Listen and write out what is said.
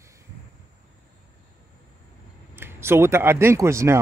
So with the Adinkras now,